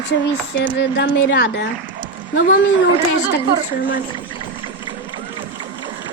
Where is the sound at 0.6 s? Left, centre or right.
Left.